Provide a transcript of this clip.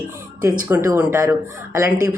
తెచ్చుకుంటూ ఉంటారు. అలాంటి.